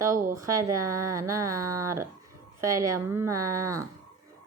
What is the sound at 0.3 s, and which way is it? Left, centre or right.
Speech, centre.